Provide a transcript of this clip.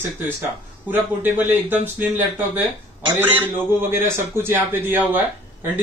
सकते हो इसका पूरा पोर्टेबल है, एकदम स्लिम लैपटॉप है। और ये देखिए लोगो वगैरह सब कुछ यहाँ पे दिया हुआ है।